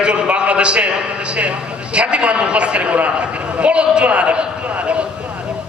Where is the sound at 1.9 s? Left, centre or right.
Right.